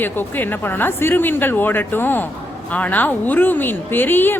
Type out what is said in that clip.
கொக்கு என்ன பண்ணும்னா, சிறு மீன்கள் ஓடட்டும், ஆனா உரு மீன் பெரிய